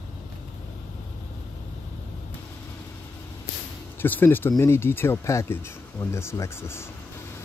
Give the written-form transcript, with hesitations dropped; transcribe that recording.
Just finished a mini detail package on this Lexus.